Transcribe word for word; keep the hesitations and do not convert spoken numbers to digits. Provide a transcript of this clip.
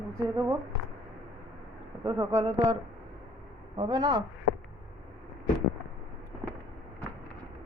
গুছিয়ে দেবো। তো সকালে তো আর হবে না।